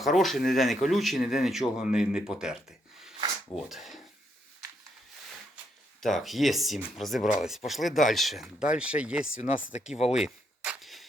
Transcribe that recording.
Хороший, ніде не колючий, ніде нічого не потерти. Вот. Так, є з цим, розібрались. Пошли далі. Далі є у нас такі вали.